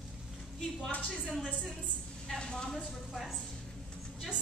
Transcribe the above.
He watches and listens at Mama's request, just